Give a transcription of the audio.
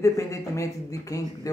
Independentemente de quem deu.